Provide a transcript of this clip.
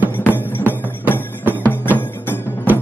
(no speech)